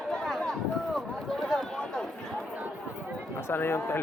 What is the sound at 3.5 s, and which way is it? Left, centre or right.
Speech, left.